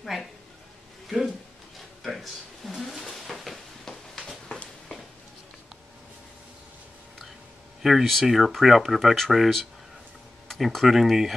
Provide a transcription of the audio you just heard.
Right. Good. Thanks. Here you see her preoperative x-rays, including the